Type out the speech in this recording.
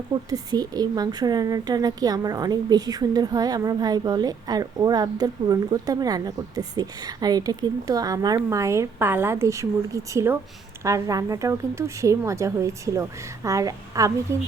করতেছি। এই মাংস রান্নাটা নাকি আমার অনেক বেশি সুন্দর হয়, আমার ভাই বলে, আর ওর আবদার পূরণ করতে আমি রান্না করতেছি। আর এটা কিন্তু আমার মায়ের পালা দেশি মুরগি ছিল, আর রান্নাটাও কিন্তু সেই মজা হয়েছিল। আর আমি কিন্তু।